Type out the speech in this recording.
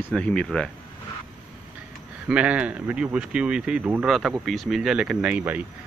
नहीं मिल रहा है। मैं वीडियो पुश की हुई थी, ढूंढ रहा था कोई पीस मिल जाए, लेकिन नहीं भाई।